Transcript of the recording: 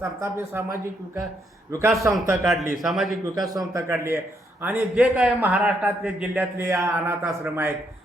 सरतापे सामाजिक विकास संस्था काढली, सामाजिक विकास संस्था काढली आहे. आणि जे काय महाराष्ट्रातले जिल्ह्यातले अनाथ आश्रम आहेत.